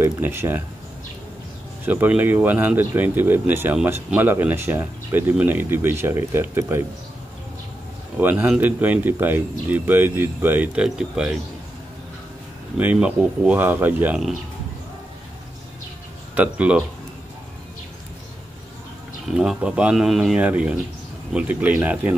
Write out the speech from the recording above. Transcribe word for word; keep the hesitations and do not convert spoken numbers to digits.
Na siya. So, pag naging one hundred twenty-five na siya, mas malaki na siya. Pwede mo nang i-divide siya kay thirty-five. one hundred twenty-five divided by thirty-five, may makukuha ka dyang tatlo. No? Paano nangyari yun? Multiply natin.